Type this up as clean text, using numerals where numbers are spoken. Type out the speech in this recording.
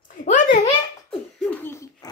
What the heck?